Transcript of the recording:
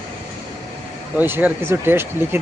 তো ওই সেখানে কিছু টেস্ট লিখে।